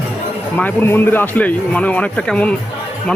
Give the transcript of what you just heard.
মায়াপুর মন্দিরে আসলেই মানে অনেকটা কেমন।